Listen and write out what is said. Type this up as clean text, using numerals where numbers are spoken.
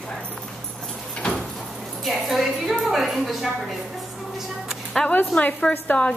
Yeah, so if you don't know what an English Shepherd is, this is an English Shepherd. That was my first dog.